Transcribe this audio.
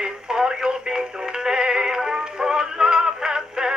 Or you'll be to blame, for love has.